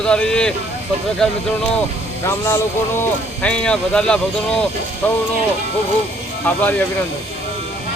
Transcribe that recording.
પત્રકાર મિત્રોનો, ગામના લોકોનો, અહીંયા વધારેલા ભક્તોનો, સૌનો ખૂબ ખૂબ આભારી, અભિનંદન.